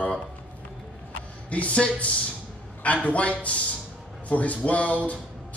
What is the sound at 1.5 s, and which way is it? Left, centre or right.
Speech, left.